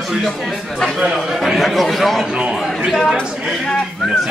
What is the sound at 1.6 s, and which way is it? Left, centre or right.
Speech, centre.